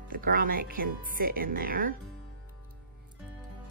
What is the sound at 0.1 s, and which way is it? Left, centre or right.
Speech, right.